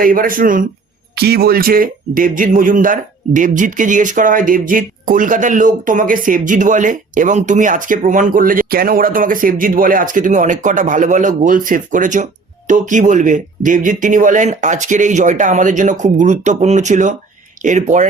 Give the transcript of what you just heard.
এবারে শুনুন কি বলছে দেবজিৎ মজুমদার। দেবজিৎকে জিজ্ঞেস করা হয়, দেবজিৎ, কলকাতার লোক তোমাকে সেবজিৎ বলে এবং তুমি আজকে প্রমাণ করলে যে কেন ওরা তোমাকে সেবজিৎ বলে, আজকে তুমি অনেক কটা ভালো ভালো গোল সেভ করেছো, তো কি বলবে? দেবজিৎ তিনি বলেন, আজকের এই জয়টা আমাদের জন্য খুব গুরুত্বপূর্ণ ছিল। এর পরের